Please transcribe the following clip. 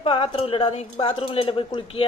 പാത്രമില്ലടാ, നീ ബാത്റൂമിലല്ലേ പോയി കുളിക്കുക.